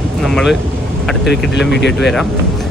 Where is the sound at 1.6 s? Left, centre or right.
Left.